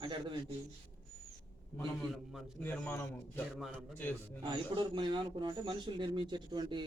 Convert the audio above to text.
అంటే అర్థం ఏంటి? మనము నిర్మాణము నిర్మాణంలో చేస్తున్న. ఇప్పటివరకు మనం ఏమనుకున్నాం అంటే మనుషులు నిర్మించేటటువంటి.